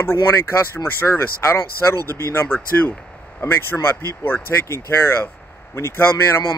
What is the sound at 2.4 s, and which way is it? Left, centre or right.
Speech, left.